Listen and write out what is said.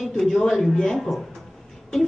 To Joel Yuvienco. In